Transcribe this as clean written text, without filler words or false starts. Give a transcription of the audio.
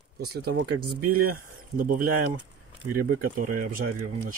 После того, как взбили, добавляем грибы, которые обжарили в начале.